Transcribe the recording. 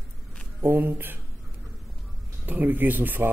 Und dann habe ich gelesen,